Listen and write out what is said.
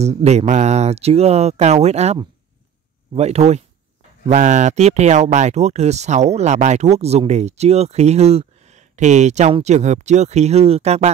Để mà chữa cao huyết áp. Vậy thôi. Và tiếp theo bài thuốc thứ 6 là bài thuốc dùng để chữa khí hư. Thì trong trường hợp chữa khí hư các bạn.